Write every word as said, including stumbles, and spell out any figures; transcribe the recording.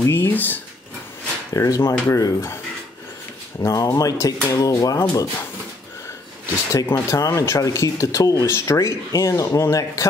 Squeeze. There's my groove. Now it might take me a little while, but just take my time and try to keep the tool as straight in on that cut.